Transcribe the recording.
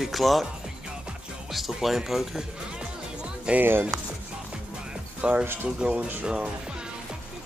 O'clock, still playing poker, and fire's still going strong.